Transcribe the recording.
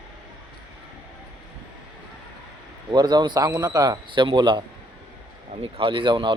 वर जाऊन सांगू नका शंभूला, आम्ही खाली जाऊन आलो.